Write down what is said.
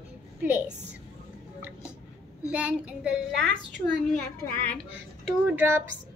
place. Then in the last one we have to add 2 drops.